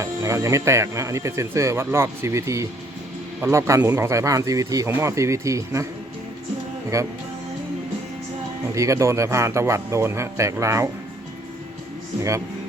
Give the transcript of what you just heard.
นะครับยังไม่แตกนะ อันนี้เป็นเซ็นเซอร์วัดรอบ CVT วัดรอบการหมุนของสายพาน CVT ของหม้อ CVT นะครับ บางทีก็โดนสายพานตวัดโดนฮะแตกร้าว นะครับ